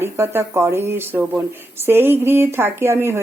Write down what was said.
কথা করে শ্রবণ। সেই গৃহে থাকি আমি।